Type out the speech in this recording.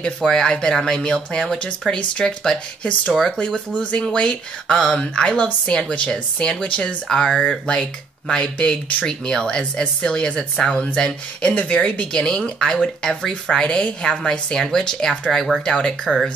Before I've been on my meal plan, which is pretty strict, but historically with losing weight, I love sandwiches. Sandwiches are like my big treat meal, as silly as it sounds. And in the very beginning, I would every Friday have my sandwich after I worked out at Curves.